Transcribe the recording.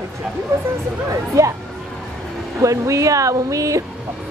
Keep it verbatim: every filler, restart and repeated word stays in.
You was that surprised. Yeah. When we, uh, when we.